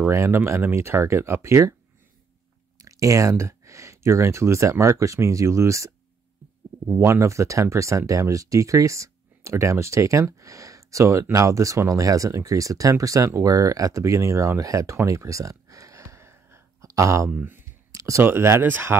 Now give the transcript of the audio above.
Random enemy target up here, and you're going to lose that mark, which means you lose one of the 10% damage decrease or damage taken. So now this one only has an increase of 10%, where at the beginning of the round it had 20%. So that is how.